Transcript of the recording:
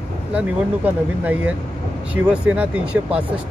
निवडणुका नवीन नाही आहेत. शिवसेना 365.